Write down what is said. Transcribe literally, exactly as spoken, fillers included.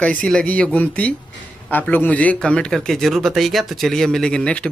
कैसी लगी ये गुमती आप लोग मुझे कमेंट करके ज़रूर बताइएगा। तो चलिए मिलेंगे नेक्स्ट।